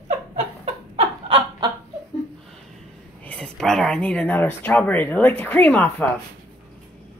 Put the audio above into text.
He says, brother, I need another strawberry to lick the cream off of.